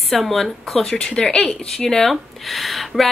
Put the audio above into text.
Someone closer to their age, you know?